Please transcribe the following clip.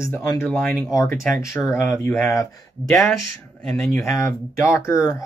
Is the underlining architecture of you have Dash, and then you have Docker.